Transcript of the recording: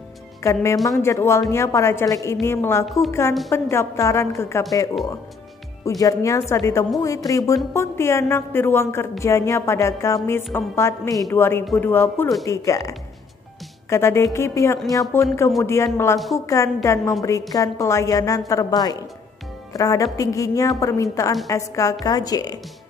Kan memang jadwalnya para caleg ini melakukan pendaftaran ke KPU, ujarnya saat ditemui Tribun Pontianak di ruang kerjanya pada Kamis 4 Mei 2023. Kata Deki, pihaknya pun kemudian melakukan dan memberikan pelayanan terbaik terhadap tingginya permintaan SKKJ.